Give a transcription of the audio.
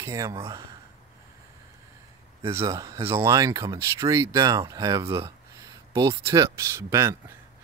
Camera. There's a line coming straight down. I have the both tips bent.